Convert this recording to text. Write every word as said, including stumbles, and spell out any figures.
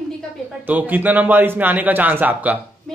हिंदी का पेपर। तो कितना नंबर इसमें आने का चांस है आपका?